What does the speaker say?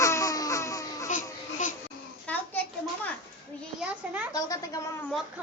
কালকে একটা মামা ওই যে ইয়ে আছে না, কালকা থেকে মামা মদ।